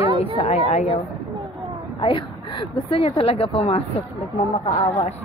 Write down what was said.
Yung isa ay ayaw. Ayaw. Gusto niya talaga pumasok. Nagmamakaawa siya.